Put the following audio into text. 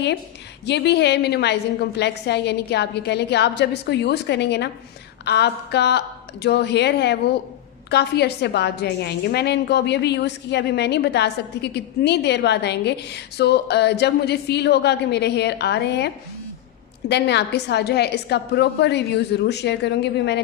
ये भी hair minimising complex है, यानी कि आप ये कह लें कि आप जब इसको यूज़ करेंगे ना, आपका जो हेयर है वो काफ़ी अरसे बाद जो है आएंगे। मैंने इनको अभी अभी यूज़ किया, अभी मैं नहीं बता सकती कि कितनी देर बाद आएंगे। सो जब मुझे फ़ील होगा कि मेरे हेयर आ रहे हैं, then मैं आपके साथ जो है इसका प्रॉपर रिव्यू ज़रूर शेयर करूँगी। अभी मैंने।